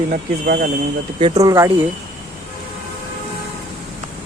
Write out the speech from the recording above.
नक्कीच बघायला मिळून जाते. पेट्रोल गाडी आहे.